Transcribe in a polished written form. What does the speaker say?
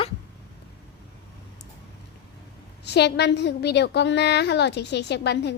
เช็คบันทึกวิดีโอกล้องหน้าฮัลโหลเช็คเช็คเช็คบันทึก